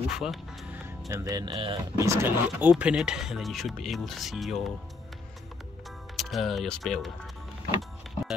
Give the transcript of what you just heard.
Woofer, and then basically open it, and then you should be able to see your spare wheel.